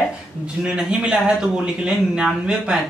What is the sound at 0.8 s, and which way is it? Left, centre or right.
Speech, centre.